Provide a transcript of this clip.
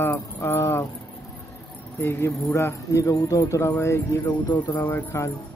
एक ये भूरा, ये कबूतर उतरा हुआ है, ये कबूतर उतरा हुआ है खाल।